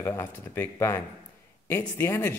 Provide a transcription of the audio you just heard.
After the Big Bang. It's the energy.